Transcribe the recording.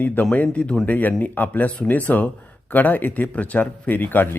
दमयंती धोंडे यांनी आपल्या सुनेसह कडा येथे प्रचार फेरी काढली.